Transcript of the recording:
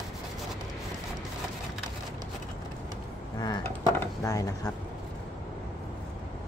ได้นะครับ